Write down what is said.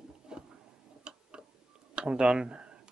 Und dann